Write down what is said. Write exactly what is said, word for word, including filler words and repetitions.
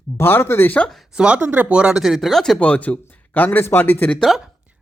భారతదేశ స్వాతంత్ర్య పోరాట చరిత్రగా చెప్పవచ్చు. కాంగ్రెస్ పార్టీ చరిత్ర.